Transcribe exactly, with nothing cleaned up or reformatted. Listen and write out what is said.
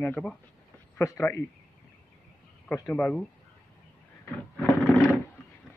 Dengan apa? First Strike Kostum baru.